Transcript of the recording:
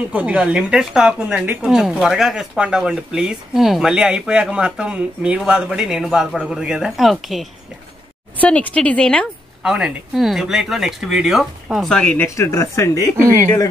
కొద్దిగా limited stock ఉందండి, కొంచెం త్వరగా రెస్పాండ్ అవ్వండి ప్లీజ్. మళ్ళీ అయిపోయాక మాత్రం మీరు బాధపడి నేను బాధపడకూడదు కదా. Okay, so next డిజైనా? అవునండి, 888 లో next video, sorry next dress అండి. వీడియోలో.